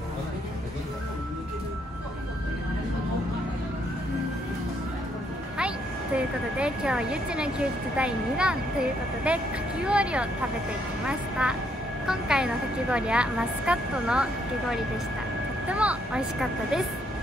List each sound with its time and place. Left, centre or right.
6.1 s speech: centre
15.7 s speech: centre